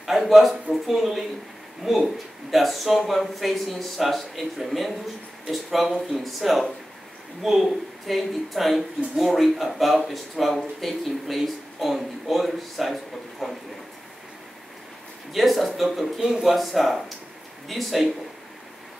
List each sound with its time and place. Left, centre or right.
0.0 s speech: centre
15.3 s speech: centre
16.2 s speech: centre
16.4 s speech: centre